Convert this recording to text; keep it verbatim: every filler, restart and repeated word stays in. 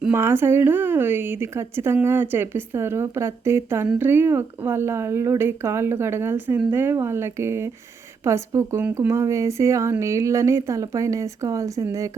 మా సైడు ఇది ఖచ్చితంగా చేపిస్తారు. ప్రతి తండ్రి వాళ్ళ అల్లుడి కాళ్ళు కడగాల్సిందే, వాళ్ళకి పసుపు కుంకుమ వేసి ఆ నీళ్ళని తలపైన వేసుకోవాల్సిందే.